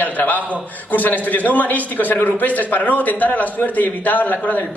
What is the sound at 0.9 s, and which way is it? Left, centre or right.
A man's voice, left.